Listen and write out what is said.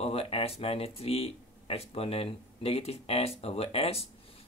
Over s minus 3 exponent negative s over s.